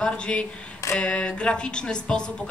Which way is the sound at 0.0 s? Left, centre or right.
Left.